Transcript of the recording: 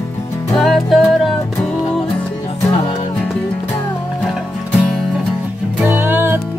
Telah terhapus kita. Ingat.